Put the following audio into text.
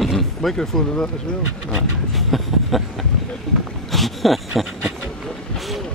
Microphone and that as well.